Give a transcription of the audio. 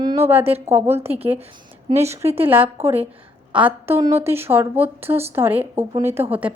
শূন্যবাদের কবল থেকে নিষ্কৃতি লাভ করে আত্ম উন্নতির সর্বোচ্চ স্তরে উপনীত হতে।